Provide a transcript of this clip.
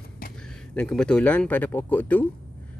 Dan kebetulan pada pokok tu.